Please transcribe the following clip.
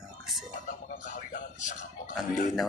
Kasi ang linaw.